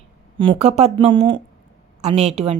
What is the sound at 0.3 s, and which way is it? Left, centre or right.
A woman's voice, right.